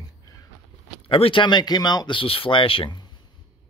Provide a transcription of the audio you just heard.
Every time I came out, this was flashing.